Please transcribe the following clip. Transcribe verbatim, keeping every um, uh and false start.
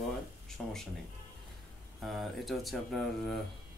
সমস্যা নেই। আর এটা হচ্ছে আপনার।